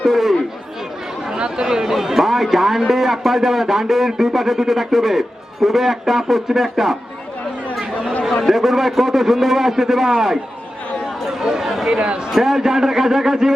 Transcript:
ভাই ঝান্ডি এক পাশ যাবে না, ঝান্ডির দুই পাশে দুটো থাকতে হবে, পূবে একটা পশ্চিমে একটা। দেখুন ভাই কত সুন্দর আসতেছে ভাই, শেষ ঝান্ডার কাছাকাছি।